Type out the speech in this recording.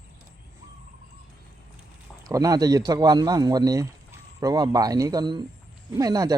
ก็น่าจะหยุดสักวันบ้างวันนี้ เพราะว่าบ่ายนี้ก็ ไม่น่าจะ